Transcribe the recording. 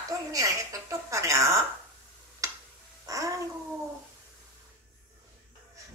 또 윤희야, 이게 또 똑같냐? 아이고.